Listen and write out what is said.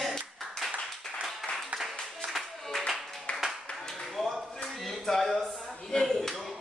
Bought three new tires. You know,